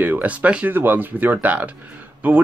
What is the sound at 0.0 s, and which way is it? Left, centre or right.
Speech, right.